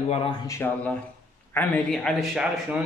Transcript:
وراه ان شاء الله عملي على الشعر شلون.